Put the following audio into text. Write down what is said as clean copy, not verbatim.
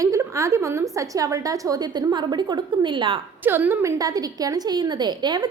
എങ്കിലും ആദ്യമൊന്നും സച്ചി അവളുടെ ആ ചോദ്യത്തിന് മറുപടി കൊടുക്കുന്നില്ല. പക്ഷെ ഒന്നും മിണ്ടാതിരിക്കുകയാണ് ചെയ്യുന്നത്. രേവതി.